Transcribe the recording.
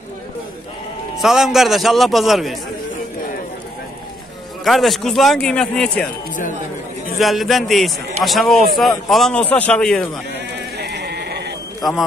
Salam qardaş, Allah bazar versin. Qardaş, quzuların qiyməti neçədir? 150-dən. 150-dən deyirsən. Aşağı olsa, alan olsa aşağı yeri var. Tamam.